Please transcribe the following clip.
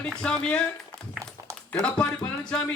பழனிசாமிய Edappadi Palaniswami.